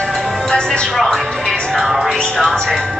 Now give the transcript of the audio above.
As this ride is now restarting.